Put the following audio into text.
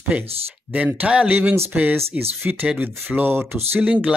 Space. The entire living space is fitted with floor to ceiling glass.